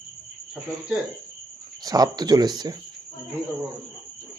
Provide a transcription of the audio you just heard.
সাপটা হচ্ছে। সাপ তো চলে এসছে। ঝুমকার বড়।